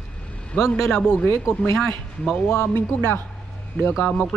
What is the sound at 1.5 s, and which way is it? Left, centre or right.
A man's voice, left.